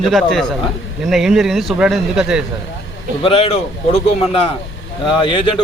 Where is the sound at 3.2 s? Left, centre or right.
Left.